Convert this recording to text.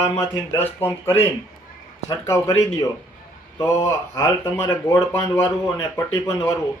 આમાંથી 10 પંપ કરીને છંટકાવ કરી દો તો હાલ તમારે ગોળ પાંદવાળું અને પટ્ટી પાંદવાળું.